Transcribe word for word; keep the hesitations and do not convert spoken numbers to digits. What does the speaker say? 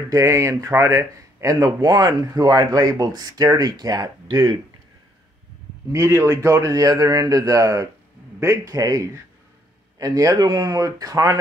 Day and try to, and the one who I labeled scaredy cat, dude, immediately go to the other end of the big cage, and the other one would kind